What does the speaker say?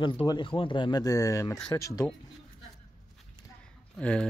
الضوء الاخوان راه ما دخلتش الضوء.